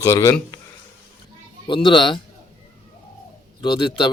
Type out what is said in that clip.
করবেন। বন্ধুরা, রোদের তাপে।